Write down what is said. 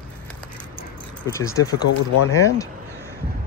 which is difficult with one hand.